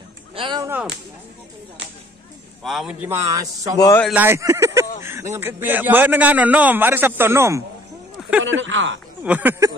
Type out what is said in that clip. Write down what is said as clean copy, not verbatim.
Ayo, Nom. Wah, mun maso'. Bo, lain. Bo, neng anu, Nom, arè Sabtu, Nom. Neng A.